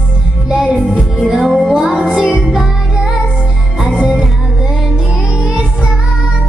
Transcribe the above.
Let him be the one to guide us as another new year starts.